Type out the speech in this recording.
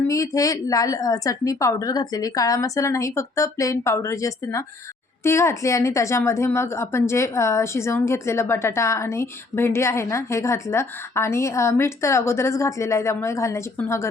मी इथे लाल चटणी पावडर घातलेली, काळा मसाला नाही, फक्त प्लेन पावडर जी असते ना ती घातली. आणि त्याच्यामध्ये मग आपण जे शिजवून घेतलेलं बटाटा आणि भेंडी आहे ना हे घातलं. आणि मीठ तर अगोदरच घातलेलं आहे, त्यामुळे घालण्याची पुन्हा गरज.